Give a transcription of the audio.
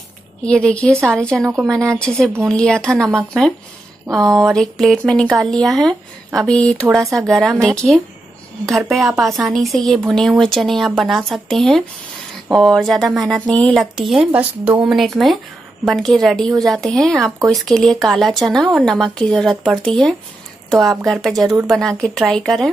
ये देखिए, सारे चनों को मैंने अच्छे से भून लिया था नमक में और एक प्लेट में निकाल लिया है। अभी थोड़ा सा गर्म है। देखिए, घर पे आप आसानी से ये भुने हुए चने आप बना सकते हैं और ज़्यादा मेहनत नहीं लगती है। बस 2 मिनट में बनके रेडी हो जाते हैं। आपको इसके लिए काला चना और नमक की ज़रूरत पड़ती है, तो आप घर पे ज़रूर बना के ट्राई करें।